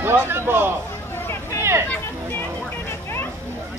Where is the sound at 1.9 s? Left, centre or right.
Left.